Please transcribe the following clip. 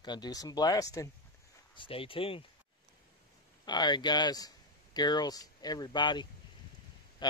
Gonna do some blasting. Stay tuned. All right, guys, girls, everybody.